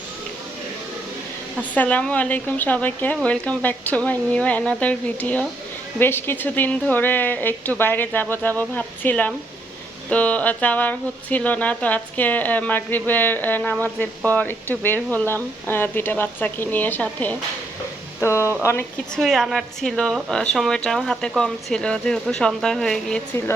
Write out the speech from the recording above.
আসসালামু আলাইকুম সবাইকে, welcome back to my new another video. বেশ কিছুদিন ধরে একটু বাইরে যাব যাব ভাবছিলাম, তো যাওয়ার হচ্ছিল না। তো আজকে মাগরিবের নামাজের পর একটু বের হলাম দুইটা বাচ্চাকে নিয়ে সাথে। তো অনেক কিছুই আনার ছিল, সময়টাও হাতে কম ছিল যেহেতু সন্ধ্যা হয়ে গিয়েছিল।